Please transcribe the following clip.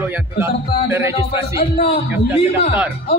Yang telah terregistrasi, yang sudah terdaftar.